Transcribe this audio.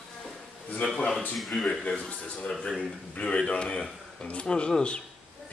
There's no point having two Blu-ray players upstairs, so I'm going to bring the Blu-ray down here. What is this?